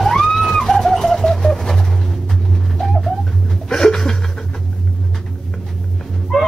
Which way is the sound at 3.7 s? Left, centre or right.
Centre.